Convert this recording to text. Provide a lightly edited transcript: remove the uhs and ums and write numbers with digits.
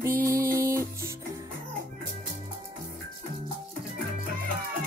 Beach.